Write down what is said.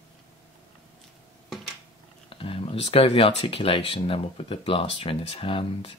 I'll just go over the articulation, then we'll put the blaster in his hand.